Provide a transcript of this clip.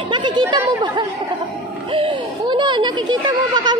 Nakikita mo ba? Uno, nakikita mo ba kami?